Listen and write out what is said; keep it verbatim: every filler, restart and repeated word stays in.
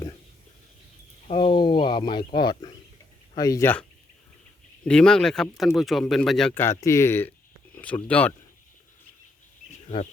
โอ้ my god ไอ้ยะ ดีมากเลยครับ ท่านผู้ชมเป็นบรรยากาศที่ สุดยอด ครับ